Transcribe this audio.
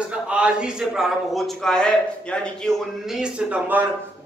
आज ही से प्रारंभ हो चुका है, यानी कि 19 सितंबर।